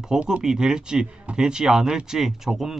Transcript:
보급이 될지 되지 않을지 조금.